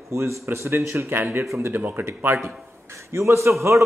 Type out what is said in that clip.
who is presidential candidate from the Democratic Party. You must have heard